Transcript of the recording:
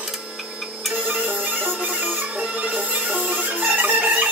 (no speech)